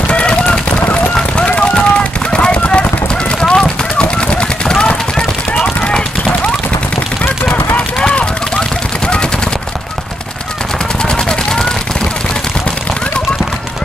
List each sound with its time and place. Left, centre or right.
0.1 s a sound: left
8.0 s machine gun: left
11.1 s machine gun: centre